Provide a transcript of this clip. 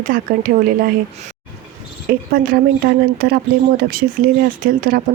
झाकण ठेवलेलं आहे. एक 15 मिनिटानंतर आपले मोदक शिजलेले असतील तर आपण.